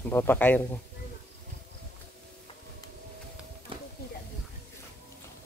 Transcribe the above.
Bapak air. Aku tidak.